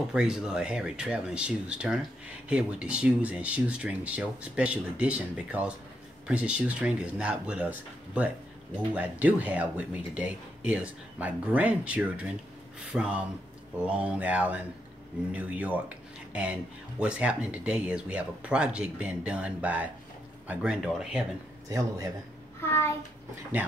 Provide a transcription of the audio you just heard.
Praise the Lord, Harry Traveling Shoes Turner here with the Shoes and Shoestring Show, special edition, because Princess Shoestring is not with us. But who I do have with me today is my grandchildren from Long Island, New York. And what's happening today is we have a project being done by my granddaughter, Heaven. Say hello, Heaven. Hi. Now,